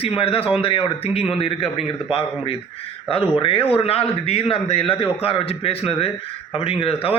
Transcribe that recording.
மாதிரி தான் சௌந்தர்யாவோட திங்கிங் வந்து இருக்குது அப்படிங்கிறது பார்க்க முடியுது. அதாவது ஒரே ஒரு நாள் திடீர்னு அந்த எல்லாத்தையும் உட்கார வச்சு பேசினது அப்படிங்கிறத தவிர.